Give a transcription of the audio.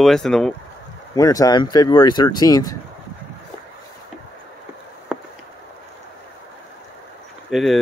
With in the wintertime, February 13th. It